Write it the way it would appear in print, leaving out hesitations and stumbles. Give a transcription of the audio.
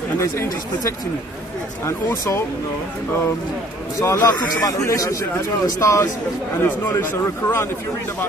And there's angels protecting you. And also, so Allah talks about the relationship between the stars and His knowledge. So the Quran, if you read about